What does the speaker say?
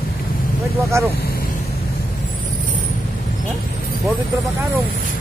Bawa dua karung. Hah? Bawa duit berapa karung?